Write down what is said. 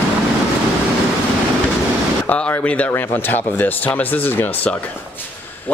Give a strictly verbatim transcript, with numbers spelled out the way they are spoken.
Uh, all right, we need that ramp on top of this. Thomas, this is gonna suck.